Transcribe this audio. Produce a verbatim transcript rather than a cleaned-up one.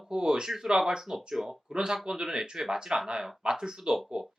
실수라고 할 수는 없죠. 그런 사건들은 애초에 맞질 않아요. 맡을 수도 없고.